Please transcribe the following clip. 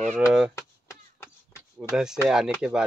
और उधर से आने के बाद।